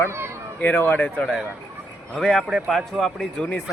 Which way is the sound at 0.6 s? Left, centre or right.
Left.